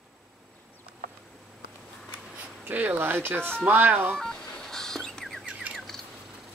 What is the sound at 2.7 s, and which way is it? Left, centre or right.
Speech, right.